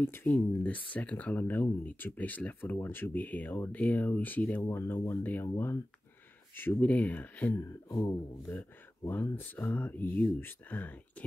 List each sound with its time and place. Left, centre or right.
0.0 s speech: left
0.3 s speech: centre
7.5 s speech: left
9.0 s speech: left